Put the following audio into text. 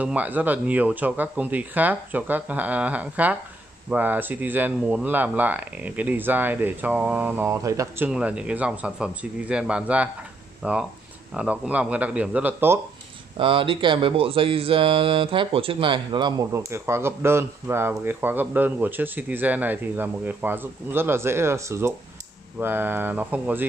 Thương mại rất là nhiều cho các công ty khác, cho các hãng khác, và Citizen muốn làm lại cái design để cho nó thấy đặc trưng là những cái dòng sản phẩm Citizen bán ra. Đó, đó cũng là một cái đặc điểm rất là tốt. Đi kèm với bộ dây thép của chiếc này đó là một cái khóa gập đơn, và một cái khóa gập đơn của chiếc Citizen này thì là một cái khóa cũng rất là dễ sử dụng và nó không có gì.